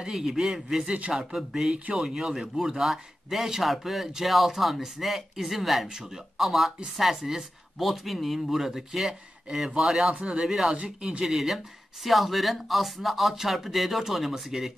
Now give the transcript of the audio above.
Gibi vezir çarpı B2 oynuyor ve burada D çarpı C6 hamlesine izin vermiş oluyor. Ama isterseniz Botvinnik'in buradaki varyantını da birazcık inceleyelim. Siyahların aslında at çarpı D4 oynaması gerektiğini